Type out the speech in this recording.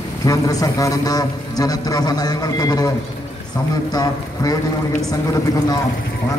കേന്ദ്ര സർക്കാരിന്റെ ജനദ്രോഹ നയങ്ങൾക്കെതിരെ സംയുക്ത ട്രേഡ് യൂണിയൻ സംഘടിപ്പിക്കുന്ന.